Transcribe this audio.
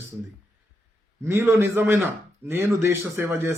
మీలో నిజమైన నేను దేశ సేవ.